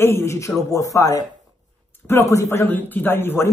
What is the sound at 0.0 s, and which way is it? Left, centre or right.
Speech, left.